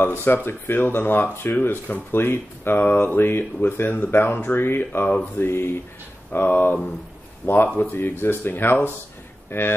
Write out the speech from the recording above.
The septic field in Lot 2 is completely within the boundary of the lot with the existing house. And